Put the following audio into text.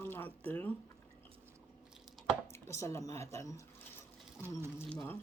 Natin pasalamatan. Diba?